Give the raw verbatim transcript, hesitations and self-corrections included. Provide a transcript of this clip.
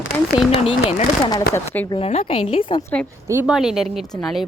Friends, இன்னும் நீங்கள் என்னோட சேனலை சப்ஸ்கிரைப் பண்ணலன்னா கைண்ட்லி சப்ஸ்கிரைப். தீபாவளி நெருங்கிடுச்சுனாலே.